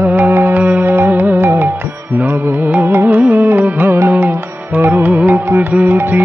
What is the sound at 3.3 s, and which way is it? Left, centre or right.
Music, right.